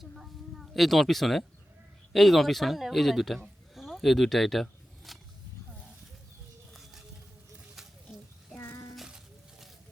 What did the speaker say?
এই তোমার পিছনে, এই যে তোমার পিছনে, এই যে দুইটা, এই দুইটা, এটা। এটা।